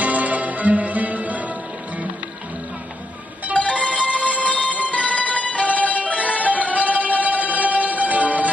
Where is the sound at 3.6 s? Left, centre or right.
Left.